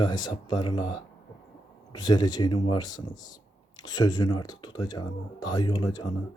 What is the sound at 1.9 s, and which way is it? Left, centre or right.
Speech, centre.